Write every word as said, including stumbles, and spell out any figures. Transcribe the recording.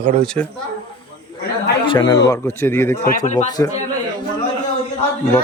রয়েছে, চ্যানেল বার করছে। এদিকে দেখতে পাচ্ছ বক্সের।